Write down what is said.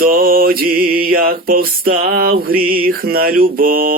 Тоді, як повстав гріх на любов.